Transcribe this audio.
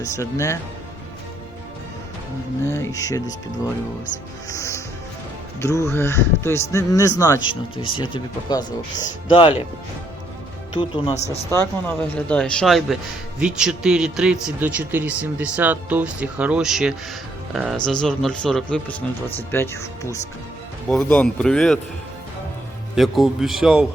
Ось одне. Одне і ще десь підварювалося. Друге. Тобто незначно, тобто я тобі показував. Далі. Тут у нас ось так вона виглядає. Шайби від 4,30 до 4,70, товсті, хороші. Зазор 0,40 випуск, 0,25 впуск. Богдан, привіт. Як обіцяв,